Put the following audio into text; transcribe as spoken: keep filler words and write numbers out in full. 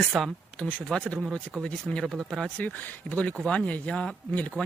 Сам, тому що в двадцять другому році, коли дійсно мені робили операцію і було лікування, я мені лікування.